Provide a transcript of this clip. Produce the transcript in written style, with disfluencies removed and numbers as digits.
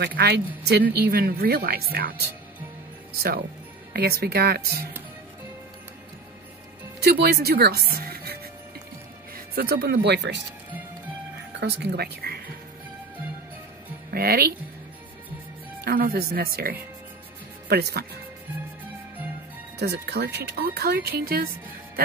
Like, I didn't even realize that. So, I guess we got two boys and two girls. So let's open the boy first. Girls can go back here. Ready? I don't know if this is necessary, but it's fun. Does it color change? Oh, it color changes.